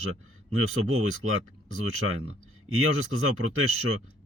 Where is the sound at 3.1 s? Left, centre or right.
Right.